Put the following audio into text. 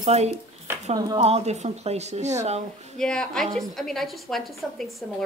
Invite from all different places, so. Yeah, I mean, I just went to something similar.